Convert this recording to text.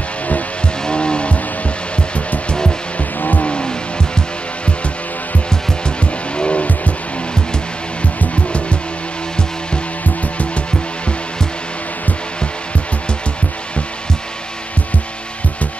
(no speech)